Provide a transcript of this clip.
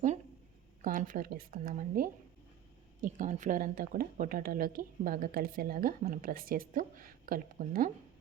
Cornflour వేసుకుందామండి. ఈ cornflour అంతా కూడా పొటాటోలోకి బాగా కలిసేలాగా మనం ప్రెస్ చేస్తూ కలుపుకుందాం.